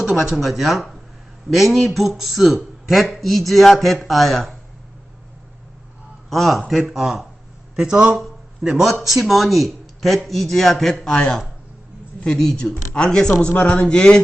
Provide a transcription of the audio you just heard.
이것도 마찬가지야. Many books that is야, that are야? 아, that are. 됐어? 근데 much money that is야, that are야? That is. 알겠어? 무슨 말 하는지?